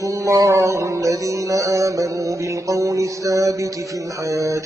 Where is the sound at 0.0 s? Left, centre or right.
Right.